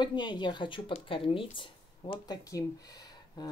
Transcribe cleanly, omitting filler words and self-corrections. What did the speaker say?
Сегодня я хочу подкормить вот таким.